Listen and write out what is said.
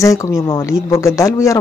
ازيكم يا مواليد برج الدلو؟ يا رب.